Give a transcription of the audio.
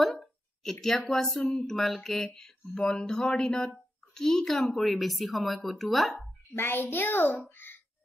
এতিয়া কোৱাচোন, তোমালোকে বন্ধৰ দিনত কি কাম কৰি বেছি সময় কটোৱা? বাইদেউ।